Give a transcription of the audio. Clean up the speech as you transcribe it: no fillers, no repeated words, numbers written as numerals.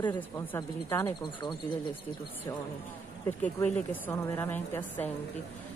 Responsabilità nei confronti delle istituzioni, perché quelle che sono veramente assenti.